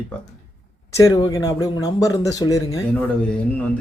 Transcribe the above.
சரி, ஓகேண்ணா. அப்படியே உங்கள் நம்பர் இருந்தால் சொல்லிடுங்க. என்னோட எண் வந்து.